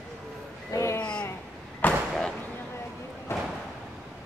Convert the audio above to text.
Nih. Kan.